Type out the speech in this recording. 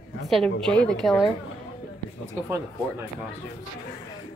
Instead of Jay the Killer. Let's go find the Fortnite costumes.